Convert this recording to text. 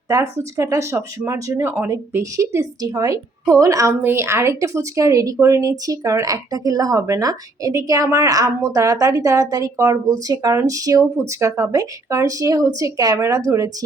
তার ফুচকাটা সবসময়ের জন্য অনেক বেশি টেস্টি হয়। এখন আমি আরেকটা ফুচকা রেডি করে নিচ্ছি, কারণ একটা খেলে হবে না। এদিকে আমার আম্মু তাড়াতাড়ি তাড়াতাড়ি কর বলছে, কারণ সেও ফুচকা খাবে, কারণ সে হচ্ছে ক্যামেরা ধরেছে।